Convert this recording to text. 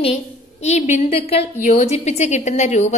ഇനി ഈ ബിന്ദുക്കൾ യോജിപ്പിച്ച് കിട്ടുന്ന രൂപ.